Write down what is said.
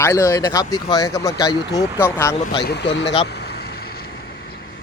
ายเลยนะครับ ที่คอยให้กำลังใจ YouTube ช่องทางรถไถคนจนนะครับ